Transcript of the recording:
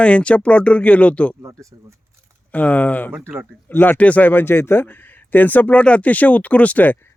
यांच्या प्लॉटवर गेलो होतो, लाटे साहेबांच्या इथं. त्यांचा प्लॉट अतिशय उत्कृष्ट आहे.